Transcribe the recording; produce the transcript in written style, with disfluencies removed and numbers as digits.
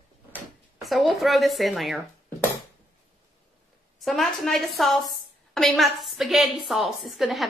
So we'll throw this in there. So my tomato sauce, I mean my spaghetti sauce is going to have